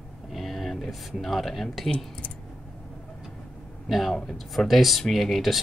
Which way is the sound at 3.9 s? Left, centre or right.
Centre.